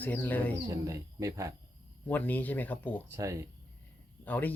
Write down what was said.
ซ็นต์เลย 100%เลย ไม่พลาด งวดนี้ใช่ไหมครับปู่ ใช่ เอาได้